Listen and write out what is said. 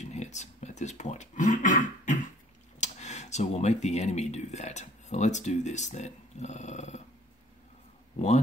Hits at this point. So we'll make the enemy do that. Let's do this then. 1.